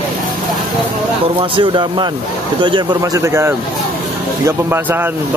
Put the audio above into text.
Informasi udah aman. Itu aja informasi TKM. Tiga pembasahan.